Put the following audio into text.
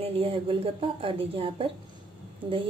लिया है गोलगप्पा और देखिए यहाँ पर दही।